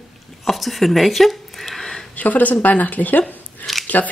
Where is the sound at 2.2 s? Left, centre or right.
Left.